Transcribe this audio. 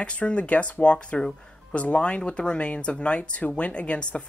Next room the guests walked through was lined with the remains of knights who went against the